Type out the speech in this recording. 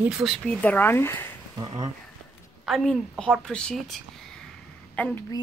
Need for Speed The Run. I mean Hot Pursuit. And we